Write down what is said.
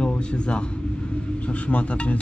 Się za. Trzeba szmata wziąć.